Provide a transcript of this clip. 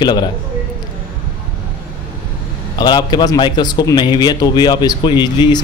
लग रहा है। अगर आपके पास माइक्रोस्कोप नहीं भी है तो भी आप इसको ईजिली इस